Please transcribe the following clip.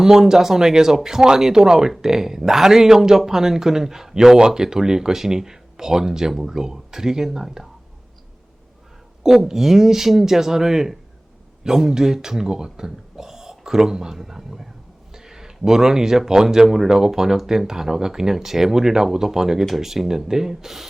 암몬 자손에게서 평안이 돌아올 때 나를 영접하는 그는 여호와께 돌릴 것이니 번제물로 드리겠나이다. 꼭 인신제사를 염두에 둔 것 같은 꼭 그런 말을 한 거예요. 물론 이제 번제물이라고 번역된 단어가 그냥 제물이라고도 번역이 될 수 있는데,